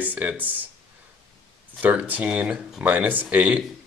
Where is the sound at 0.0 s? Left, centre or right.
Right.